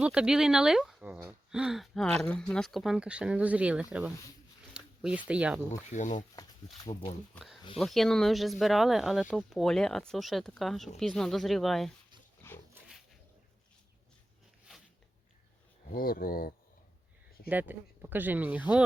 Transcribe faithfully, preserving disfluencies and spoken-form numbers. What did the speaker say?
Яблука білий налив? Ага. Гарно. У нас копанка ще не дозріли, треба поїсти яблуко. Лохина слабонько. Лохину ми вже збирали, але то в полі, а це ще така, що пізно дозріває. Горох. Де ти? Покажи мені.